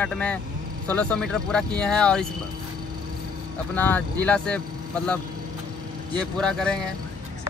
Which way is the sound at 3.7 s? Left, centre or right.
Centre.